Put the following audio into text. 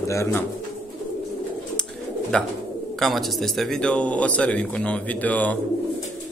Dar n-am. Da, cam acesta este video. O să revin cu un nou video.